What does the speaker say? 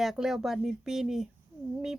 กแล้วบัดนี้ปีนี้มี